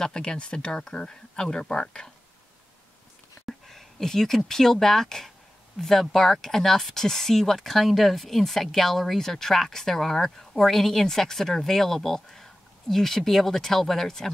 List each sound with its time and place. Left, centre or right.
0.0 s speech: centre
3.4 s speech: centre